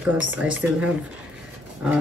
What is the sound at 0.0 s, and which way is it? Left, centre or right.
Speech, centre.